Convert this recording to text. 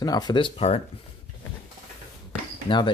So now for this part, now that